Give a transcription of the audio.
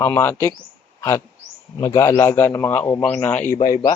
Kamatik at mag-aalaga ng mga umang na iba-iba.